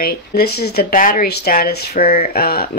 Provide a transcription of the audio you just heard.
This is the battery status for